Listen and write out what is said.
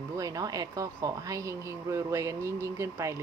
ด้วยเนาะแอดก็ขอให้เฮงๆรวยๆกันยิ่งยิ่งขึ้นไป